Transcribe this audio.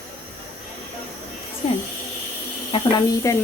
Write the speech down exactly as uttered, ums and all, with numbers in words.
বুঝছেন? এখন আমি এটা।